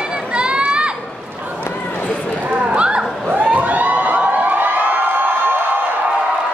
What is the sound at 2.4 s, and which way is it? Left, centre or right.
Crowd, right.